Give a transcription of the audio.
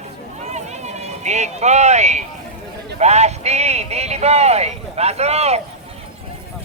Big Boy! Basti! Billy Boy! Pasok!